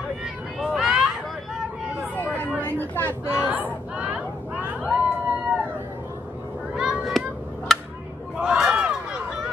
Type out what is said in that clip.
What do you say, 1-1? You got this.